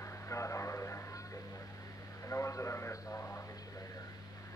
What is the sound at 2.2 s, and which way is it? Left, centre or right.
Radio, left.